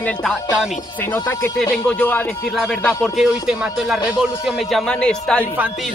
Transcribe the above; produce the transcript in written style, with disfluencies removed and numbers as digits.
En el tatami. Se nota que te vengo yo a decir la verdad, porque hoy te mato en la revolución, me llaman Stalin. Infantil.